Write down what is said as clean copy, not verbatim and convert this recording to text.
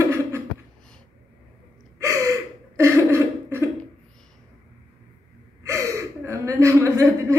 আপনি আমার।